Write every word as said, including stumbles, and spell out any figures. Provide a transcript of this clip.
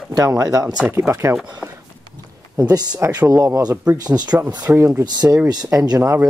Down like that and take it back out. And this actual lawnmower is a Briggs and Stratton three hundred series engine. I really